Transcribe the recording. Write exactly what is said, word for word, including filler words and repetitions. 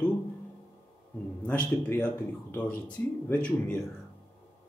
Нашите приятели художници вече умираха.